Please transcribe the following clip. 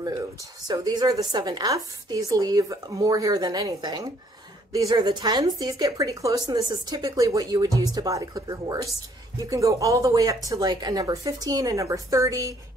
Removed. So these are the 7F. These leave more hair than anything. These are the 10s. These get pretty close, and this is typically what you would use to body clip your horse. You can go all the way up to like a number 15, a number 30.